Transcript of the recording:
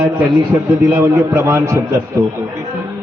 त्यांनी शब्द दिला म्हणजे प्रमाण शब्द असतो.